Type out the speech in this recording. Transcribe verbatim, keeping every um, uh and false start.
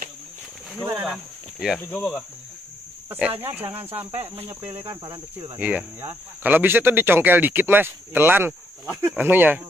Ini Pak Nanang. Iya. Pesannya jangan sampai menyepelekan barang kecil, Pak Iya. Nanang, ya. Kalau bisa tuh dicongkel dikit, Mas. Telan. Anunya.